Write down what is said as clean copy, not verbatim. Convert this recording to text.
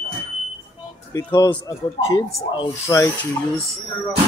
Because I got kids, I'll try to use.